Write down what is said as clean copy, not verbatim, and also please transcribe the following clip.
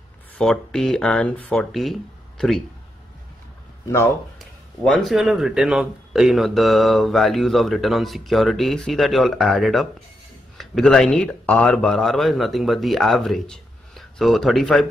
40 and 43. Now once you have written of the values of return on security, see that you all added up, because I need R bar. R bar is nothing but the average. So 35.